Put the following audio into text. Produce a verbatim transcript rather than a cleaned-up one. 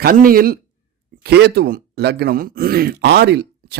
கன்னியில் கேதுவும் லக்னமும், ஆறில்.